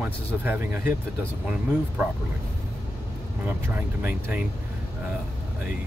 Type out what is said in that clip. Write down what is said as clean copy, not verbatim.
Consequences of having a hip that doesn't want to move properly when I'm trying to maintain a